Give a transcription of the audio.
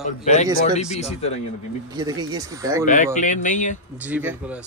और back body भी इसी तरह ही है। ये देखिए, ये इसकी बैक प्लेन नहीं है। जी बिल्कुल।